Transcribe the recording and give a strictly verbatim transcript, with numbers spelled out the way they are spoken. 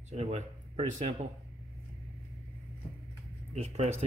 So anyway, pretty simple. Just press